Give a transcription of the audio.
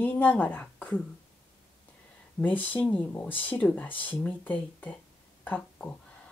いながら食う。飯にも汁がしみていて、かっこ。